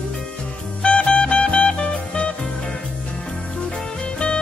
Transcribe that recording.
(no speech)